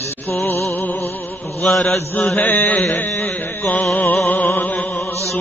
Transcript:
को गरज है कौन।